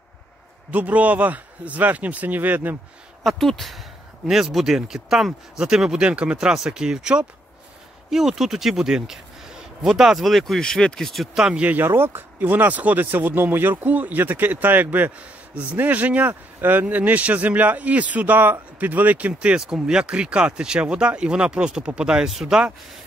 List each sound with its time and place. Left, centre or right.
0.7 s speech: right
3.3 s speech: centre
5.9 s speech: right
6.3 s speech: centre
10.6 s speech: centre
11.3 s speech: centre
11.8 s speech: right
19.6 s speech: centre